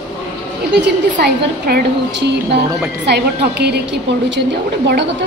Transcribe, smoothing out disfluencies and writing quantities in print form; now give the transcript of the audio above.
ଏବେ ଯେମିତି cyber fraud ହେଉଛି ବା ସାଇବର ଠକେଇରେ କିଏ ପଡ଼ୁଛନ୍ତି, ଆଉ ଗୋଟେ ବଡ଼ କଥା।